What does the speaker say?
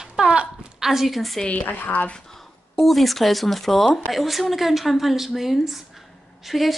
But as you can see, I have all these clothes on the floor. I also want to go and try and find Little Moons. Should we go to